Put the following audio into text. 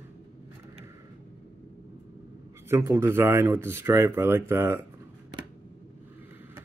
Simple design with the stripe. I like that.